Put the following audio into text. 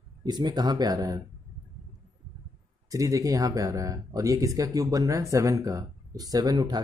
इसमें कहाँ पे आ रहा है 3, देखिए यहाँ पे आ रहा है, और ये किसका क्यूब बन रहा है, 7 का, तो 7 उठा।